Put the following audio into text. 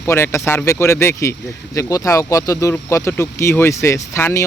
পরে একটা সার্ভে করে দেখি যে কোথাও কত দূর কতটুকু কি হয়েছে, স্থানীয়।